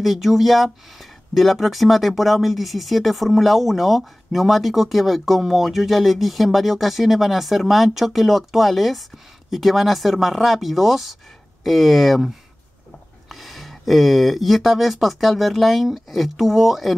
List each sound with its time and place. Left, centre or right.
0.0 s speech: centre
13.3 s speech: centre